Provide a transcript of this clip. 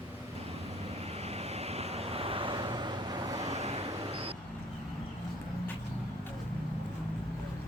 (no speech)